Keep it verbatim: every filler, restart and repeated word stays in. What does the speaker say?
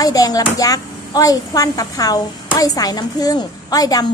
อยแดงลำยักษ์ อ้อยควันตะเภา อ้อยสายน้ำผึ้ง อ้อยดำ